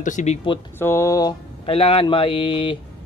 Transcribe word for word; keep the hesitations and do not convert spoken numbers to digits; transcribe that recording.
To si Bigfoot. So, kailangan mai